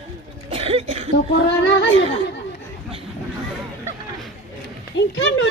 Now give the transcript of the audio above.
Tokkorraa naa kan. Hin kennu.